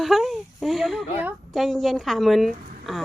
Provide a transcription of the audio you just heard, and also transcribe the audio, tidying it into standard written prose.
เดี๋ยวลูกเดี๋ยว ใจเย็นๆค่ะเหมือน